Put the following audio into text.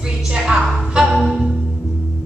Reach it out. Up.